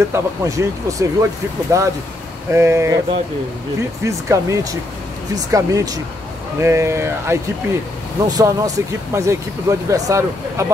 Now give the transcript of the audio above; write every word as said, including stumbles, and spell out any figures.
Estava com a gente, você viu a dificuldade é, Verdade, fisicamente, fisicamente, né, a equipe, não só a nossa equipe, mas a equipe do adversário.